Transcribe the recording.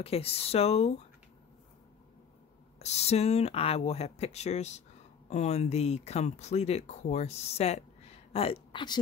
Okay, so soon I will have pictures on the completed corset. Actually,